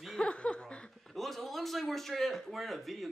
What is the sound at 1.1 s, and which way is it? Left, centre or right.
Speech, centre.